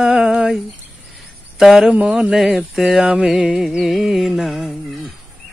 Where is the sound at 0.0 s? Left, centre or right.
Centre.